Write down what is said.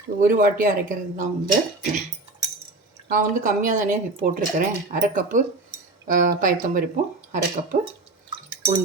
ஒரு வாட்டி அரைக்கிறது தான் உண்டு. நான் வந்து கம்மியாக தானே போட்டிருக்கிறேன். அரை கப்பு பயத்தம்பருப்பும் அரை கப்பு உளுந்து.